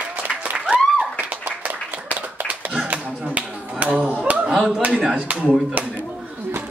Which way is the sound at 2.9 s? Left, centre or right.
Right.